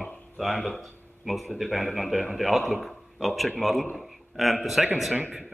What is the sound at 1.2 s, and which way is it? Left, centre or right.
A man's voice, centre.